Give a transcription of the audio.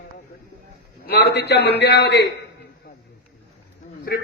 मारुतीच्या मंदिरामध्ये श्री.